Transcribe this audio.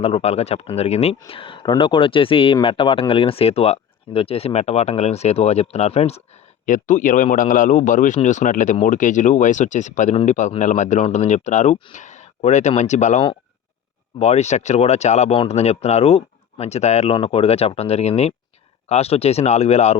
రూపాయలుగా చెప్పడం జరిగింది. రెండో కోడి వచ్చేసి మెట్టవాటం కలిగిన సేతువ. ఇది వచ్చేసి మెట్టవాటం కలిగిన సేతువగా చెప్తున్నారు ఫ్రెండ్స్. ఎత్తు 23 అంగుళాలు, బరువు విషయం చూసుకున్నట్లయితే 3 కేజీలు, వయసు వచ్చేసి 10 నుండి 11 నెలల మధ్యలో ఉంటుందని చెప్తున్నారు. కోడి అయితే మంచి బలం, బాడీ స్ట్రక్చర్ కూడా చాలా బాగుంటుందని చెప్తున్నారు. మంచి తయారీలో ఉన్న కోడిగా చెప్పడం జరిగింది. కాస్ట్ వచ్చేసి 4600.